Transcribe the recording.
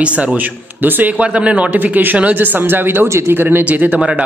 રોજ. દોસ્તો, એકવાર તમને નોટિફિકેશન જ સમજાવી દઉં, જેથી કરીને જે તે તમારા.